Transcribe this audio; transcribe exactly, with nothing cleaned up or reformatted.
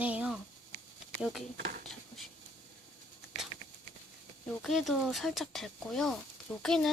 네요. 여기 자, 보시. 자, 여기도 살짝 됐고요. 여기는.